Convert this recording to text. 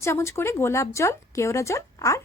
চামচ করে গোলাপ জল, কেওড়া জল আর